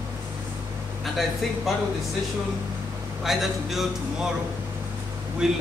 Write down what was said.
And I think part of the session, either today or tomorrow, will